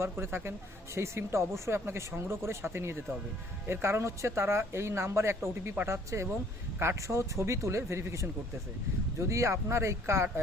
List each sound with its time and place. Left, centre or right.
0.0 s speech: right